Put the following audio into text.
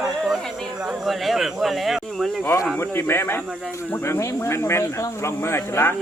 กลัวแล้ว กลัวแล้ว นี่เหมือนเลข อ๋อ 3 มุดที่แม่ไหม อะไรมัน แม่นๆ น่ะ กล้องเมื่อจะละ